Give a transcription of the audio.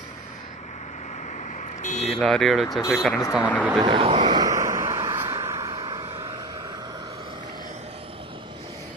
ఈ లారీ వాడు వచ్చేసి కరెంట్ స్తంభాన్ని గుద్దేశాడు.